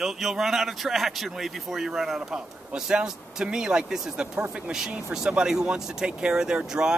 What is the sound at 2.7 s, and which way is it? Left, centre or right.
Speech, centre.